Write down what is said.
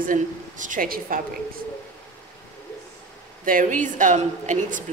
Using stretchy fabrics. There is a neat.